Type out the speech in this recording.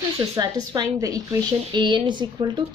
So satisfying the equation an is equal to